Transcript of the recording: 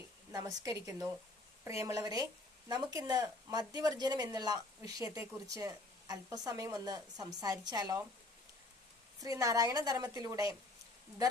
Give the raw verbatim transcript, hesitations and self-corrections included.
നമസ്കരിക്കുന്നു. പ്രിയമുള്ളവരെ, നമുക്കിന്ന് മദ്യവർജനം എന്നുള്ള വിഷയത്തെക്കുറിച്ച് അല്പസമയം ഒന്ന് സംസാരിച്ചാലോ? ശ്രീനാരായണ ധർമ്മത്തിലൂടെ.